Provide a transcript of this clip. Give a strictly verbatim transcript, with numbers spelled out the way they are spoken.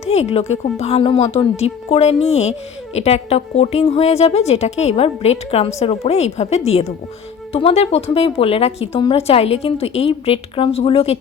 এগুলোকে খুব ভালো মতন ডিপ করে নিয়ে এটা একটা কোটিং হয়ে যাবে, যেটাকে এবার ব্রেড ক্রামসের ওপরে এইভাবে দিয়ে দেবো। তোমাদের প্রথমেই বলে রাখি, তোমরা চাইলে কিন্তু এই ব্রেড ক্রামসগুলোকে